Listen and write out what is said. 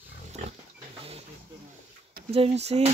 जय मसीह।